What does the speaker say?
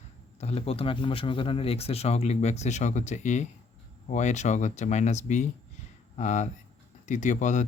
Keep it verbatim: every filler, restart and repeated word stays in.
তাহলে প্রথম এক নম্বর সমীকরণের এক্সের সহগ লিখবো। এক্সের সহগ হচ্ছে এ, ওয়াইয়ের সহগ হচ্ছে মাইনাস বি, আর তৃতীয় পদ।